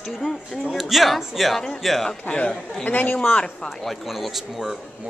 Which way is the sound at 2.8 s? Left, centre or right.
Left.